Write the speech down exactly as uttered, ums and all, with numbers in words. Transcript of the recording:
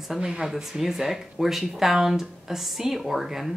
Suddenly heard this music, where she found a sea organ.